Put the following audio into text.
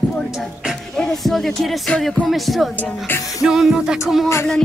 Importan. Eres sodio, quieres sodio, comes sodio, no. No notas cómo hablan.